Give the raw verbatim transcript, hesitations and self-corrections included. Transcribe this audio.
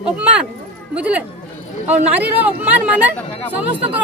ଅପମାନ, ବୁଝିଲେ? ଆଉ ନାରୀର ଅପମାନ ମାନେ ସମସ୍ତଙ୍କର।